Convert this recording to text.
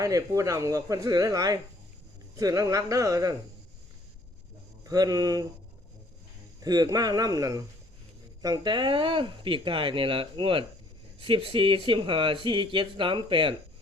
เนี่ยปู่ดำว่าเพิ่นซื้อหลายๆ ซื้อหนักๆ เด้อว่าซั่น เพิ่นถืกมานำนั่น ตั้งแต่ปีกายนี่ล่ะ งวด 14 15 47 38